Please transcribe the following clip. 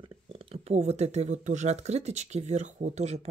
По вот этой вот тоже открыточке вверху, тоже по